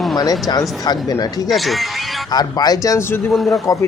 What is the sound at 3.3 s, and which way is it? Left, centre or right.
Speech, centre.